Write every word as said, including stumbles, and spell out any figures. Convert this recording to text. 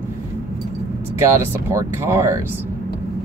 It's gotta support cars.